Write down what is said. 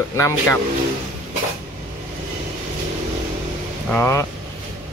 5 cặp. Đó.